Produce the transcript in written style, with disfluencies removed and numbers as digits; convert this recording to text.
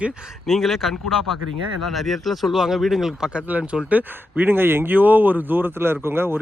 நீங்களே கண்கூடாக பார்க்குறீங்க. ஏன்னா நிறைய இடத்துல சொல்லுவாங்க வீடுங்களுக்கு பக்கத்துலன்னு சொல்லிட்டு, வீடுங்க எங்கேயோ ஒரு தூரத்தில் இருக்குங்க. ஒரு